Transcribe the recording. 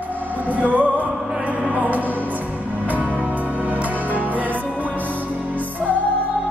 With your name on it. There's a wish so.